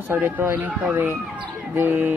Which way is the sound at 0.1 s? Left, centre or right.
Right.